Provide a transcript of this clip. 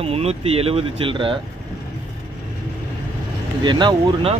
370 சில்லற. இது என்ன ஊருன்னா?